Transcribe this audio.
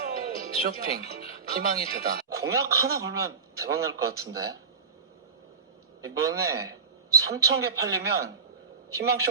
쇼핑, 희망이 되다. 공약 하나 걸면 대박 날 것 같은데. 이번에 3,000개 팔리면 희망.